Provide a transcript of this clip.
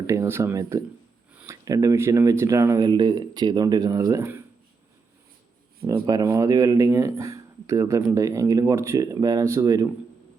ചെയ്യുന്ന സമയത്ത് രണ്ട് മെഷീനും വെച്ചിട്ടാണ് വെൽഡ് ചെയ്തുകൊണ്ടിരുന്നത്. പരമാവധി വെൽഡിങ് തീർത്തിട്ടുണ്ട്, എങ്കിലും കുറച്ച് ബാലൻസ് വരും.